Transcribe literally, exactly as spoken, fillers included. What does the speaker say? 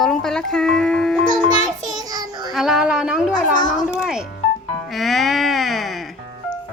ตกลงไปแล้วค่ะ ต้องได้เค้กหน่อย อ่ะรอรอน้องด้วยรอน้องด้วย อ่า